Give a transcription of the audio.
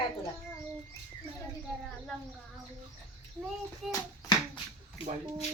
मैं तेरा लंगा हूँ, मैं तेरा. बाई.